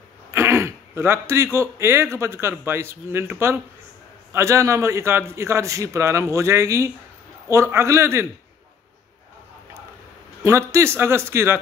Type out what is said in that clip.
रात्रि को 1:22 पर अजा नामक एकादशी प्रारंभ हो जाएगी और अगले दिन 29 अगस्त की।